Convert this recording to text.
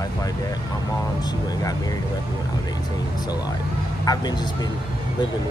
Life like that. My mom, she went and got married and left me when I was 18. So like, I've just been living.